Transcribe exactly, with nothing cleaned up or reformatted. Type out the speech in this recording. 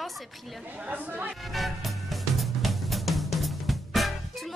Ce prix-là. Tout le